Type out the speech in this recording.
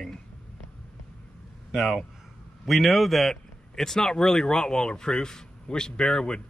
Now, we know that it's not really Rottweiler proof. Wish Bear would